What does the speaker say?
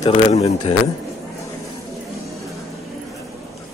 Realmente, ¿eh?